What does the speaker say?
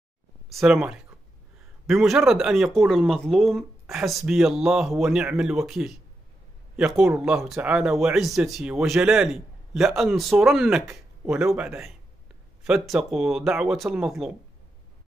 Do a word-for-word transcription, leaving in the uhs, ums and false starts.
السلام عليكم. بمجرد أن يقول المظلوم حسبي الله ونعم الوكيل، يقول الله تعالى: وعزتي وجلالي لأنصرنك ولو بعد حين. فاتقوا دعوة المظلوم.